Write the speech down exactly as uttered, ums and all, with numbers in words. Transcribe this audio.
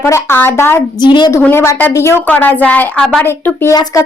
তারপরে আদা, জিরে, ধনে বাটা দিয়েও করা যায়। আবার একটু পেঁয়াজ।